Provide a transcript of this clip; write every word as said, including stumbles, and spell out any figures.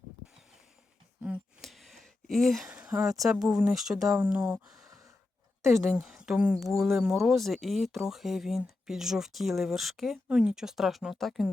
І це був нещодавно, тиждень тому були морози, і трохи він піджовтіли вершки. Ну, нічого страшного, так він.